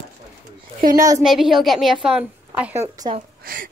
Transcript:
Who knows, maybe he'll get me a phone. I hope so.